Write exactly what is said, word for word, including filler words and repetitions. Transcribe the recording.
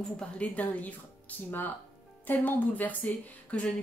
Vous parler d'un livre qui m'a tellement bouleversée que je ne